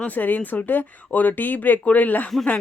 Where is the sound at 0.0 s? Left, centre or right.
Left.